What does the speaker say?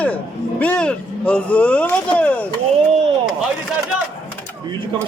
1, hazır, ateş. Haydi Sercan. Büyücü kapı.